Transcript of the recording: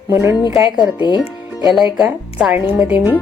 म्हणून मी काय करते, याला एका चाळणीमध्ये मी